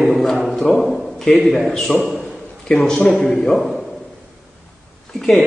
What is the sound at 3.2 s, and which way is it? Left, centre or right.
Speech, centre.